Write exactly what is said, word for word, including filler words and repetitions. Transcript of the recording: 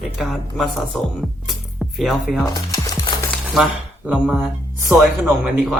ได้การ์ดมาสะสม เฟี้ยวเฟี้ยว มา เรามาโซยขนมกันดีกว่า